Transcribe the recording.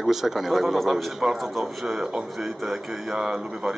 Łyse konie, tak można powiedzieć. Znam się bardzo dobrze, on wie, tak jak ja lubię.